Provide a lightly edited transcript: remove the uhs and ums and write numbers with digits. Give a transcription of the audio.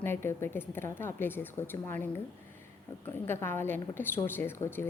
Night పెట్టేసిన తర్వాత apply చేసుకోవచ్చు. మార్నింగ్ ఇంకా కావాలి అనుకుంటే స్టోర్ చేసుకోవచ్చు.